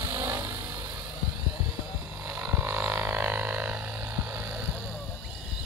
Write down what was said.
(no speech)